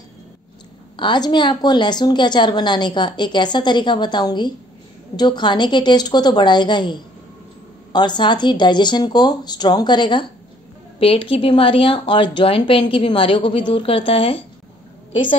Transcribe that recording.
आज मैं आपको लहसुन के अचार बनाने का एक ऐसा तरीका बताऊंगी जो खाने के टेस्ट को तो बढ़ाएगा ही और साथ ही डाइजेशन को स्ट्रॉन्ग करेगा, पेट की बीमारियां और जॉइंट पेन की बीमारियों को भी दूर करता है। इस